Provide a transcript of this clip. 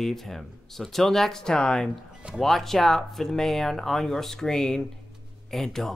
Him. So till next time, watch out for the man on your screen and don't.